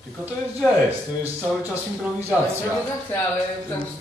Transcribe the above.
Tylko to jest jazz, to jest cały czas improwizacja. Improwizacja, ale.